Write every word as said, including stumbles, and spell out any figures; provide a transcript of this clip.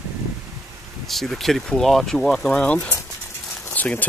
See the kiddie pool. I'll let you walk around so you can